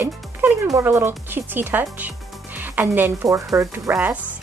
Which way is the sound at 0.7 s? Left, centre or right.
Right.